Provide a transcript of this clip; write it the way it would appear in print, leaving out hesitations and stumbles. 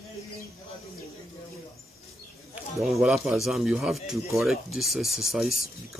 Donc voilà, par exemple, you have to correct this exercise.